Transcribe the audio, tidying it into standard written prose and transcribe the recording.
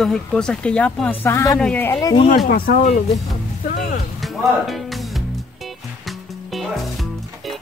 Hay cosas que ya pasaron. Bueno, yo ya le dije. Uno el pasado lo deja atrás. Amor.